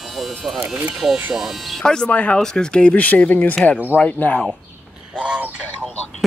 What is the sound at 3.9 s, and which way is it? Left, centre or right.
Speech, right.